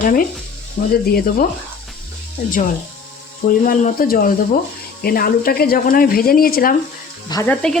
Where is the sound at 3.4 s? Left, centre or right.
Left.